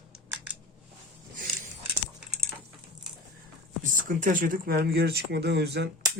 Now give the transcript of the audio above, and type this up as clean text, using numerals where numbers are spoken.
Bir sıkıntı yaşadık. Mermi geri çıkmadı. O yüzden.